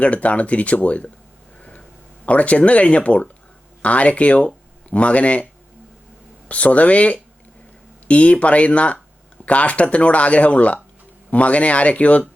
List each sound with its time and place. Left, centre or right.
0.0 s speech: left
2.2 s speech: left
6.5 s speech: left